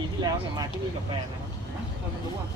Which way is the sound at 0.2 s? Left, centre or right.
Centre.